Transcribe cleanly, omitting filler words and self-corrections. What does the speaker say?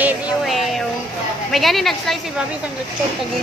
Well. May gani nag-slice si Bobby sang lechon kagi.